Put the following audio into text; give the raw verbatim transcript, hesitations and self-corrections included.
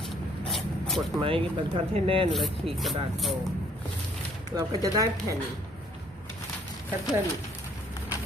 กดไม้บรรทัดให้แน่นแล้วฉีกกระดาษออก เราก็จะได้แผ่น pattern.